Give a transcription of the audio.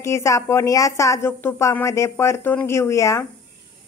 किस आपण या साजूक तुपामध्ये परतून घेऊया.